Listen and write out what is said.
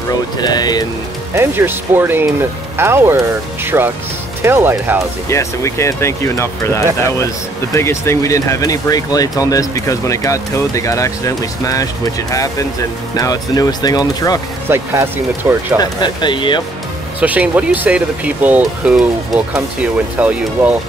Road today, and you're sporting our truck's taillight housing. Yes, and we can't thank you enough for that. That was the biggest thing. We didn't have any brake lights on this because when it got towed, they got accidentally smashed, which it happens, and now it's the newest thing on the truck. It's like passing the torch on, right? Yep. So Shane, what do you say to the people who will come to you and tell you, well,